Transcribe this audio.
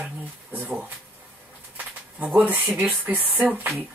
Звон. В годы сибирской ссылки.